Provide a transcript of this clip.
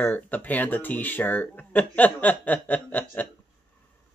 The panda t-shirt.